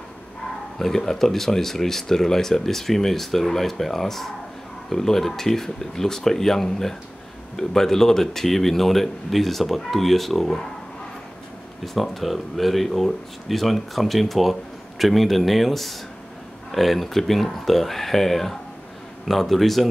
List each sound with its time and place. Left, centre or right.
0.7 s speech: centre
11.8 s speech: centre